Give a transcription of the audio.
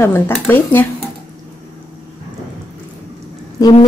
Rồi mình tắt bếp nha. Nêm.